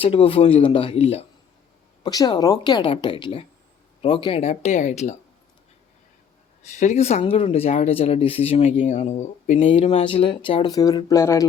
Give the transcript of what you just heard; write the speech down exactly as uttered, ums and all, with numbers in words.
ആയിട്ട് പെർഫോം ചെയ്തിട്ടുണ്ടോ? ഇല്ല. പക്ഷേ റോക്കി അഡാപ്റ്റ് ആയിട്ടില്ലേ? റോക്കി അഡാപ്റ്റേ ആയിട്ടില്ല. ശരിക്കും സങ്കടമുണ്ട് ചാവിയുടെ ചില ഡിസിഷൻ മേക്കിംഗ് കാണുമ്പോൾ. പിന്നെ ഈ ഒരു മാച്ചിൽ ചാവിയുടെ ഫേവറേറ്റ് പ്ലെയർ ആയിട്ടുള്ള.